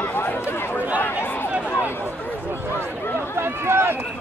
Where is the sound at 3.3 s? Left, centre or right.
Right.